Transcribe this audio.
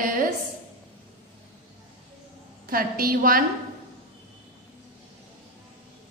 Is 31.